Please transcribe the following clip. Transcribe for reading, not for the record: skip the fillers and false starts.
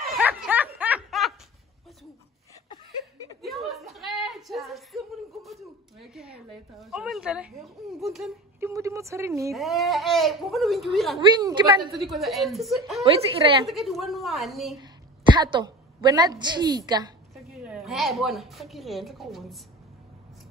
O montle ne? Di mo tshwere neat. Eh, bo bona winki o irang? Winki man. O itse ira yang? Ka di 1 1. Thato, wena chika. He bona, tla ke reng, tla ke go bontshe.